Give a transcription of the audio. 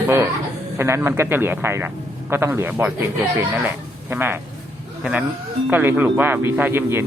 Member ฉะนั้นมันก็จะเหลือใครล่ะ ก็ต้องเหลือ Boyfriend Girlfriend นั่นแหละใช่ไหม ฉะนั้นก็เลยสรุปว่าวีซ่าเยี่ยมเยียน